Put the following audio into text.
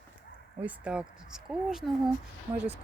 Ось так тут з кожного, майже з